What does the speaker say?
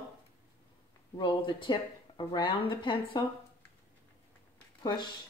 Roll the tip around the pencil, push.